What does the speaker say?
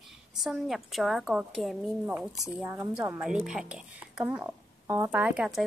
新入咗一個嘅面帽紙啊，咁就唔係呢 pack 嘅，咁我擺喺格仔。